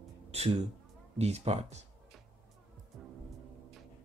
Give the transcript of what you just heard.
to these parts.